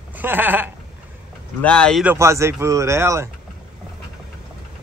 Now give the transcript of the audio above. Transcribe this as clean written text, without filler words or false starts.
Na ida eu passei por ela.